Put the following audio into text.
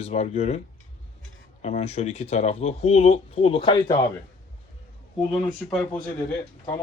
Var, görün. Hemen şöyle iki taraflı. Hulu kalite abi. Hulu'nun süperpozeleri tamam.